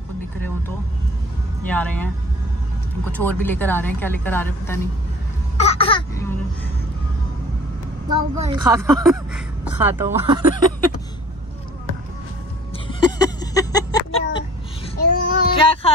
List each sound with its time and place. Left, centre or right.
1.7 s a woman's voice: centre
3.1 s a woman's voice: centre
8.1 s speech: centre
8.6 s a woman's voice: centre
12.7 s a sound: centre
15.0 s child singing: centre